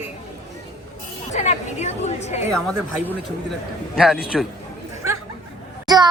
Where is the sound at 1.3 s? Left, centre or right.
Left.